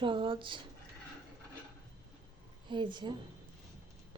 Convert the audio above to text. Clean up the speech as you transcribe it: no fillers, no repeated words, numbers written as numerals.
সহজ। এই যে।